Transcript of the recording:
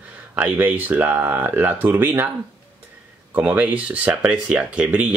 Ahí veis la turbina. Como veis, se aprecia que brilla.